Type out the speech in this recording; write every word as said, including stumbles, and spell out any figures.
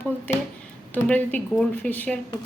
বলতে তোমরা যদি গোল্ড ফেসিয়াল।